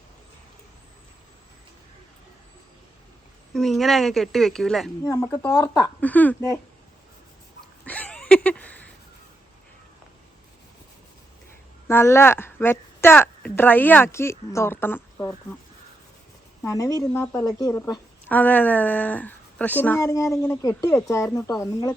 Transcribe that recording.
ഇനി ഇങ്ങനെ അങ്ങ് കെട്ടി വെക്കൂല്ലേ? ഇനി നമുക്ക് തോർത്താം. ദേ. നല്ല വെറ്റ ഡ്രൈ ആക്കി തോർത്തണം. തോർത്തണം. നനവിരുന്നാ തലക്ക് ചിലപ്പോ. അതെ അതെ അതെ, പ്രശ്നം. ഞാനിങ്ങനെ കെട്ടി വെച്ചായിരുന്നു കേട്ടോ. നിങ്ങൾ.